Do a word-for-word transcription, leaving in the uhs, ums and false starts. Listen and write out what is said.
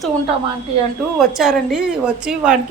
ఉంటాం ఆంటీ అంటూ వచ్చారండి. వచ్చి వానికి.